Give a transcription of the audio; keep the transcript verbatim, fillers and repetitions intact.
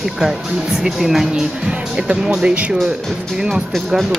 И цветы на ней. Это мода еще с девяностых годов.